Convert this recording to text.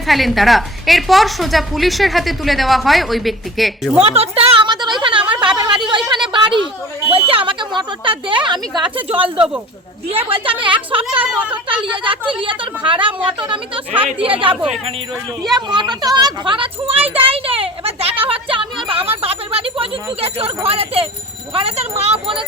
ফেলেন তারা। এরপর সোজা পুলিশের হাতে তুলে দেওয়া হয় ওই ব্যক্তিকে। মোটরটা আমাদের ওইখানে, আমার বাপের বাড়ির ওইখানে বাড়ি। বলছে আমাকে মোটরটা দে, আমি গাছে জল দেবো। দিয়ে বলছে আমি এক সপ্তাহ মোটরটা নিয়ে যাচ্ছি, নিয়ে তোর ভাড়া মোটর আমি তো সব দিয়ে যাব। দিয়ে মোটরটা আর ধরা ছোঁয়াই দেয় নে। এবার দেখা হচ্ছে আমি আমার বাপের বাড়ি পর্যন্ত গেছি, ওর ঘরেতে মা বোনের।